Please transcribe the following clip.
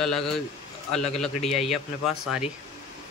अलग अलग लकड़ी आई है अपने पास सारी।